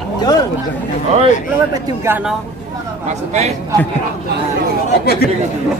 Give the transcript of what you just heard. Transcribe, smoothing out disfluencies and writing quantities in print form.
Jul. Oi. Luwe diunggahno. Maksudnya? Apa?